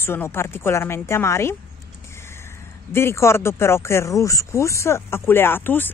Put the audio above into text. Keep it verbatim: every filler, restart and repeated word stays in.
Sono particolarmente amari. Vi ricordo però che il Ruscus aculeatus